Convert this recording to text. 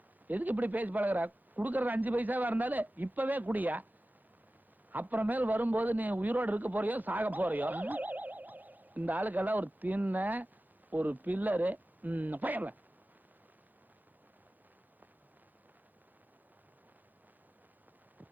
எதுக்கு இப்படி பேசி பழகுற? குடுக்கறது 5 பைசாவா இருந்தாலும் இப்பவே குடியா. அப்புறமேல் வரும்போது நீ உயிரோடு இருக்க போறியோ சாக போறியோ. இந்த ஆளுக்கெல்லாம் ஒரு தின்ன ஒரு பில்லரு. பையன்ல.